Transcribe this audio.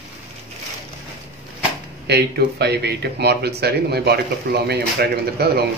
8258 marble saree. இந்த மாதிரி பாடிக்குள்ள ஃபுல்லாமே எம்ப்ராய்டரி வந்துருக்கு. அதில் உங்களுக்கு.